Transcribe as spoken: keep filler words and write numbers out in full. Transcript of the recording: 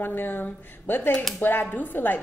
On them, but they, but I do feel like.